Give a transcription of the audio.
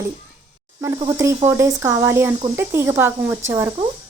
మనకు ఒక 3-4 డేస్ కావాలి అనుకుంటే తీగ పాకం వచ్చే వరకు.